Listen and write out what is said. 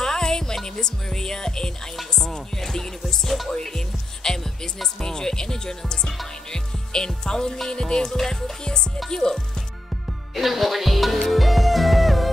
Hi, my name is Maria and I am a senior at the University of Oregon. I am a business major and a journalism minor, and follow me in a day of a life of POC at UO. In the morning.